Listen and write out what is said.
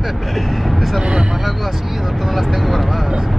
Esas no las hago así, no las tengo grabadas.